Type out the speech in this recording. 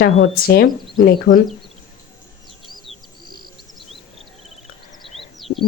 হচ্ছে, দেখুন।